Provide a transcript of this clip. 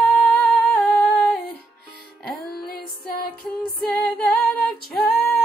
At least I can say that I've tried.